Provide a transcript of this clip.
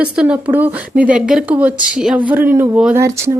ఏడుస్తున్నప్పుడు నీ దగ్గరకు వచ్చి ఎవ్వరు నిన్ను ఓదార్చిన.